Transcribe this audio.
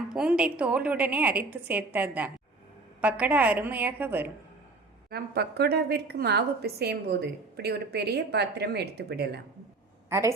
பூண்டை தோலுடனே அரைத்து சேர்த்தால் தான் பக்கோடா அருமையாக வரும். நாம் பக்கோடாவிற்கு மாவு பிசையும் போது இப்படி ஒரு பெரிய பாத்திரம் எடுத்து விடலாம். அரை